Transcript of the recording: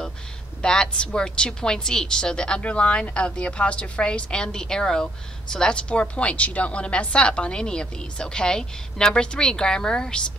That's worth 2 points each. So the underline of the appositive phrase and the arrow. So that's 4 points. You don't want to mess up on any of these, okay? Number 3, grammar.